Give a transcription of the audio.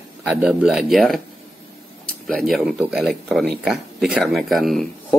Ada belajar untuk elektronika dikarenakan.